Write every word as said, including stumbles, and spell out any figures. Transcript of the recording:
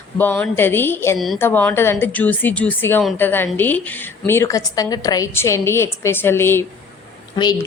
బాగుంటుంది. ఎంత బాగుంటుంది అంటే జ్యూసీ జ్యూసీగా ఉంటుందండి. మీరు ఖచ్చితంగా ట్రై చేయండి, ఎస్పెషల్లీ వెయిట్.